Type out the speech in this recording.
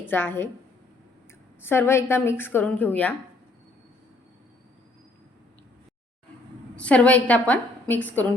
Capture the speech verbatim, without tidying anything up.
आहे. सर्व एकदा मिक्स करून घेऊया. सर्व एकदा आपण मिक्स करून.